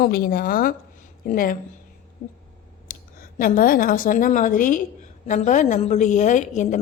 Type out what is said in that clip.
அப்படின்னா என்ன, நான் சொன்ன மாதிரி நம்மளுடைய இந்த.